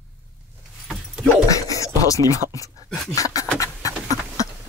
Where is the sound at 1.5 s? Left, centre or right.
Left.